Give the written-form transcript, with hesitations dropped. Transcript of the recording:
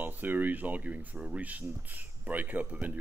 Theories arguing for a recent breakup of